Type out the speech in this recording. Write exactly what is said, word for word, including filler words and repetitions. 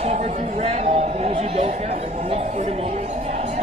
Over to red, Judoka, for the moment.